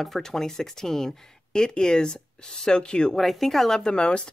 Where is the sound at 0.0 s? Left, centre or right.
Centre.